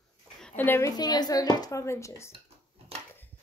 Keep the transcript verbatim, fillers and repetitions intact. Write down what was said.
And everything is under twelve inches.